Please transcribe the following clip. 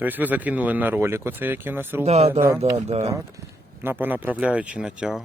Тобто ви закинули на ролик, оцей, який у нас рухає, Да. Так. На по направляючи натягуємо.